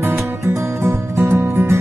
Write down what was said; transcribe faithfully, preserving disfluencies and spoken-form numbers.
(no speech)